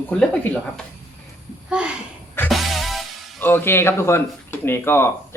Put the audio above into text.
คุณเลือกไม่ผิดหรอกครับ โอเคครับทุกคน คลิปนี้ก็